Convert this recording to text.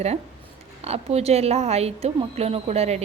ಆ ಪೂಜೆ ಎಲ್ಲ ಆಯಿತು, ಮಕ್ಕಳು ಕೂಡ ರೆಡಿ.